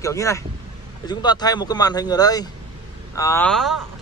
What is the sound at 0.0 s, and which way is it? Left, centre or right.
A man's voice, centre.